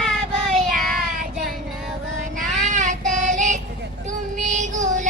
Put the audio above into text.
बया जनवनातले तुम्ही.